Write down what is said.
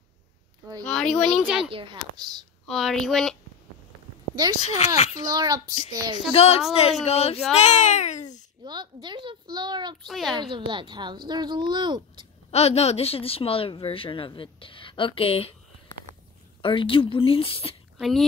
Or you can make that your house. Are you in? There's a floor upstairs. Go upstairs, go upstairs! Well, there's a floor upstairs of that house. There's a loot. Oh no, this is the smaller version of it. Okay. Are you an instant? I need.